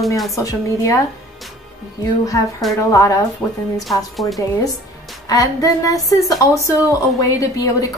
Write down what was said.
Me on social media, you have heard a lot of within these past 4 days. And then this is also a way to be able to